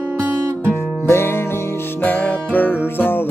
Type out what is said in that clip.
Many snappers all.